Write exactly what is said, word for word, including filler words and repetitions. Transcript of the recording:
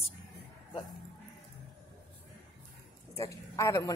Look. I haven't.